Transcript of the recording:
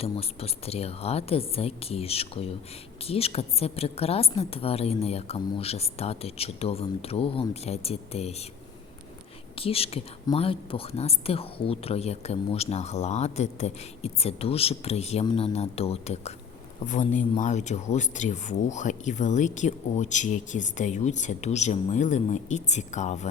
Будемо спостерігати за кішкою. Кішка – це прекрасна тварина, яка може стати чудовим другом для дітей. Кішки мають пухнасте хутро, яке можна гладити, і це дуже приємно на дотик. Вони мають гострі вуха і великі очі, які здаються дуже милими і цікавими.